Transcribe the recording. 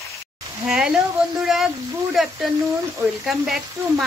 Hello বন্ধুরা, good afternoon, welcome back to.